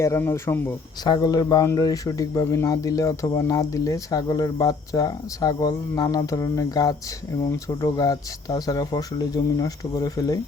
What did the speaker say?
এড়ানো সম্ভব। ছাগলের বাউন্ডারি সঠিকভাবে না দিলে অথবা না দিলে ছাগলের বাচ্চা, ছাগল নানা ধরনের গাছ এবং ছোট গাছ, তাছাড়া ফসলের জমি নষ্ট করে ফেলে।